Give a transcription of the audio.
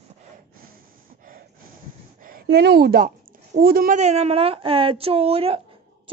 ഇങ്ങനെ ഊതാം. ഊതുമ്പോൾ നമ്മളെ ചോര.